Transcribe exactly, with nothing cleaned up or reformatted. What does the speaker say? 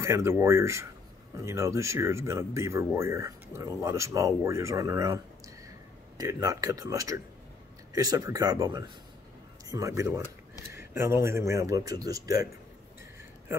Fan of the Warriors. You know, this year has been a beaver warrior. A lot of small warriors running around. Did not cut the mustard. Except for Ky Bowman. He might be the one. Now, the only thing we have left is this deck.